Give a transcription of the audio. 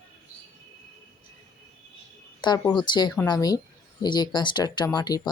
তারপর হচ্ছে এখন আমি এই যে কাস্টার্ডটা মাটির